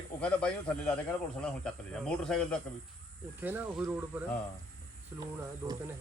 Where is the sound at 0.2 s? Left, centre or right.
Centre.